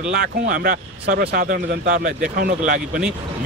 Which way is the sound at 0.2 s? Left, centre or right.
Right.